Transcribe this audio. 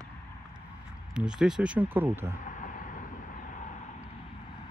Ну, здесь очень круто.